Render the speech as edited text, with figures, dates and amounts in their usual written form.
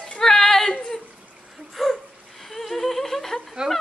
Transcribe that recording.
Friend!